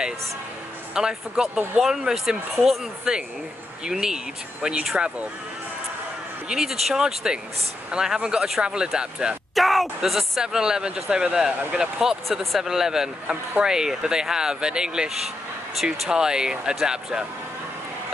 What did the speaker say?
And I forgot the one most important thing you need when you travel. You need to charge things, and I haven't got a travel adapter. Go! There's a 7-Eleven just over there. I'm gonna pop to the 7-Eleven and pray that they have an English to Thai adapter.